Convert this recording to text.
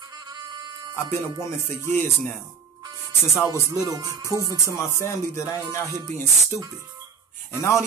I've been a woman for years now. Since I was little, proving to my family that I ain't out here being stupid. And I don't